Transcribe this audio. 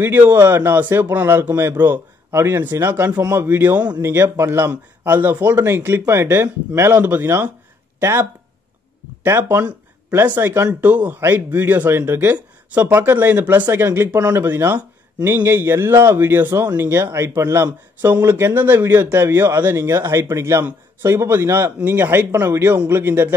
வீடியோவை நான் சேவ் பண்ணால் நல்லா இருக்குமே ப்ரோ அப்படின்னு நினச்சிங்கன்னா கன்ஃபார்மாக வீடியோவும் நீங்கள் பண்ணலாம். அந்த ஃபோல்டர் நீங்கள் கிளிக் பண்ணிவிட்டு மேலே வந்து பார்த்தீங்கன்னா tap on plus icon to hide videos அப்படின்னு இருக்குது. ஸோ பக்கத்தில் இந்த plus icon click பண்ணோன்னு பார்த்தீங்கன்னா நீங்கள் எல்லா வீடியோஸும் நீங்கள் ஹைட் பண்ணலாம். ஸோ உங்களுக்கு எந்தெந்த வீடியோ தேவையோ அதை நீங்கள் ஹைட் பண்ணிக்கலாம். ஸோ இப்போ பார்த்தீங்கன்னா நீங்கள் ஹைட் பண்ண வீடியோ உங்களுக்கு இந்த இடத்துல.